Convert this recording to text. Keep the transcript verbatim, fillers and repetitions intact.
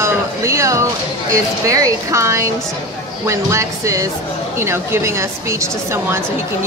Leo is very kind when Lex is, you know, giving a speech to someone so he can